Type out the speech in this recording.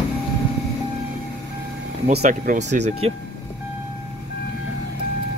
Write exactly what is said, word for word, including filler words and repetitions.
Vou mostrar aqui pra vocês aqui.